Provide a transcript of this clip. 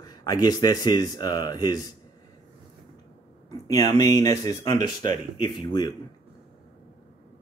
I guess that's his, you know what I mean? That's his understudy, if you will.